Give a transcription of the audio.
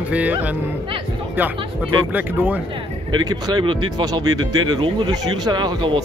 Weer en ja, het loopt lekker door. En ik heb begrepen dat dit was alweer de derde ronde, dus jullie zijn eigenlijk al wat